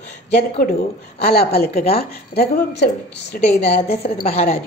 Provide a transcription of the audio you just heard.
జనకుడు అలా పలుకగా రఘువంశస్థుడైన దశరథ మహారాజు.